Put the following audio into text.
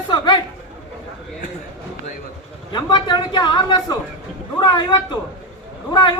Wait. 82ಕ್ಕೆ 6 less, 150, 150.